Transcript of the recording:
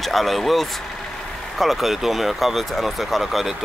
Alloy wheels, colour-coded door mirror covers, and also colour-coded